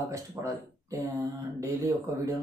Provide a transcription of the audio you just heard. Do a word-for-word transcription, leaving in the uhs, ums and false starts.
కష్టపడాలి. డైలీ ఒక వీడియో.